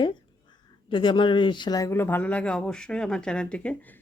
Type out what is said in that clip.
যদি আমার এই সেলাইগুলো ভালো লাগে অবশ্যই আমার চ্যানেলটিকে।